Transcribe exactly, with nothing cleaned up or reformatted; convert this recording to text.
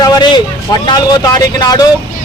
ఫిబ్రవరి పద్నాలుగో తారీఖు నాడు.